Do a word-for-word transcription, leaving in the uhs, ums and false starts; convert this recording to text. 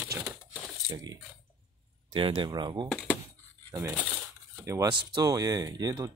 있죠. 여기 데어데블하고 그다음에 와스프도 예, 얘도.